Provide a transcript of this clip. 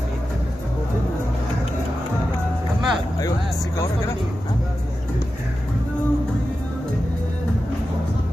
محمد. أيوه السيكه ورا كده.